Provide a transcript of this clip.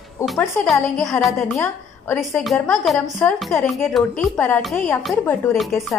ऊपर से डालेंगे हरा धनिया और इसे गर्मा गर्म सर्व करेंगे रोटी, पराठे या फिर भटूरे के साथ।